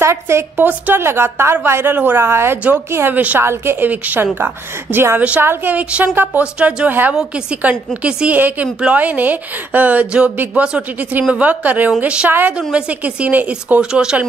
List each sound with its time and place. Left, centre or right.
0.0 s a woman's voice: right
0.6 s a woman's voice: right
3.9 s a woman's voice: right
6.4 s a woman's voice: centre
6.9 s a woman's voice: right
10.6 s a woman's voice: centre
12.3 s a woman's voice: right
12.5 s a woman's voice: centre